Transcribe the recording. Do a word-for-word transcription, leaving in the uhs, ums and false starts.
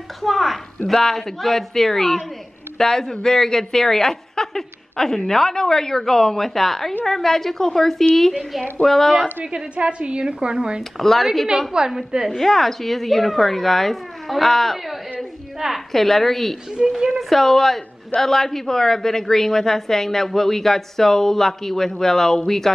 Climb. That is a good theory. Climbing. That is a very good theory. I thought, I did not know where you were going with that. Are you our magical horsey? Yes. Willow? Yes, we could attach a unicorn horn. A lot of people can make one with this. Yeah, she is a unicorn, you guys. All you have to do is that. Okay, let her eat. She's a unicorn. So uh, a lot of people are, have been agreeing with us, saying that what we got so lucky with Willow. We got